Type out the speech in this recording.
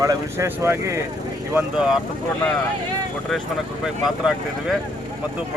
ಭಾಳ ವಿಶೇಷವಾಗಿ ಈ ಒಂದು ಅರ್ಥಪೂರ್ಣ ಕೊಟ್ರೇಶ್ವರನ ಕೃಪೆಗೆ ಪಾತ್ರ ಆಗ್ತಿದ್ವಿ ಮತ್ತು.